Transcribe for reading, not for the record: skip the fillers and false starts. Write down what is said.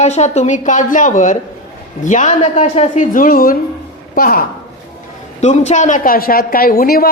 नकाशा तुम्ही काढल्यावर या नकाशाशी जुळवून पहा. तुमच्या नकाशात काय उणीवा.